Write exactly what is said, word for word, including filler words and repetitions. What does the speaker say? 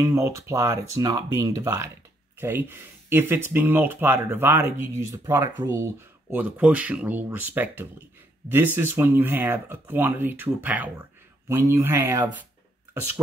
Multiplied, it's not being divided, okay? If it's being multiplied or divided, you use the product rule or the quotient rule respectively. This is when you have a quantity to a power. When you have a square